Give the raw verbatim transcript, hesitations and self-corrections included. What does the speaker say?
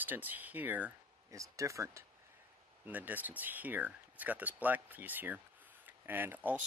Distance here is different than the distance here. It's got this black piece here, and also